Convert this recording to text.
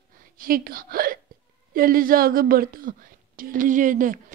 सिक्का जल्दी से आगे बढ़ता हूँ, जल्दी से।